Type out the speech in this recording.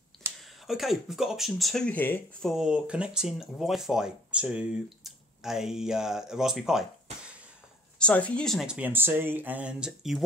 Okay, we've got option 2 here for connecting Wi-Fi to a Raspberry Pi. So if you use an XBMC and you